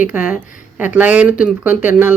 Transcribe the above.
ఇక ఎట్లాగైనా తుంపుకొని తినాలి.